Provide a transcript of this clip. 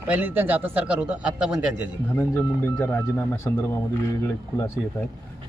पहिल्यांदा त्यांच्या हातात सरकार होतं, आत्ता पण त्यांच्याच आहे. धनंजय मुंडेंच्या राजीनाम्यासंदर्भामध्ये वेगवेगळे खुलासे येत आहेत.